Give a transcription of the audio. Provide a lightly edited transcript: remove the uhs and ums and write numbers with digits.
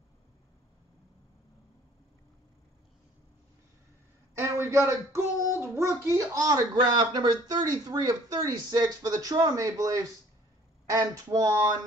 And we've got a gold rookie autograph, number 33 of 36 for the Toronto Maple Leafs, Antoine